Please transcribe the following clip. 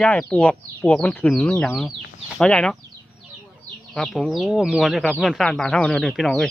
ยาย ปวกมันขึ้นมันหยังเนาะยายเนาะ ครับผม โอ้ ม่วนเลยครับ เฮือนซานบ้านเฮาเนี่ยพี่น้องเอ้ย